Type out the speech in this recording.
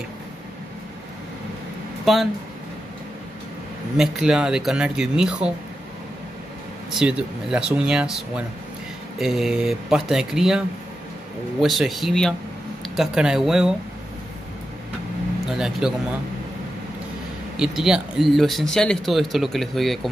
Pan, mezcla de canario y mijo, las uñas, bueno, pasta de cría, hueso de jibia, cáscara de huevo, no la quiero como. Y diría, lo esencial es todo esto lo que les doy de comer.